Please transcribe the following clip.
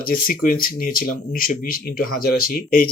যে সিকোয়েন্স নিয়েছিলাম 1920 × 1080, এই।